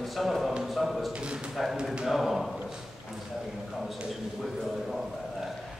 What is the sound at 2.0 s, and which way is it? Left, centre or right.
Speech, centre.